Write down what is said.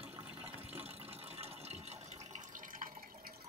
(no speech)